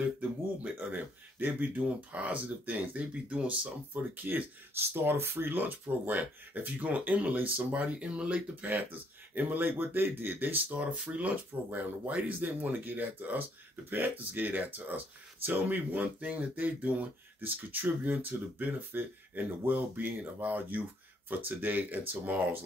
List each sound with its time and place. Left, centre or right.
0.2 s speech: right